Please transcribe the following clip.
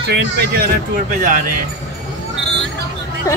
Train पे जो है ना टूर पे जा रहे हैं।